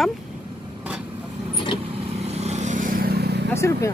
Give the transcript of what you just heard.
80 रुपया।